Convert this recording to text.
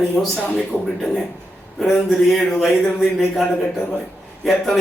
சாமி கும்பிட்டுங்க. பிறந்து 7 வயதிலிருந்து இன்றைய காலகட்டம் வரை எத்தனை.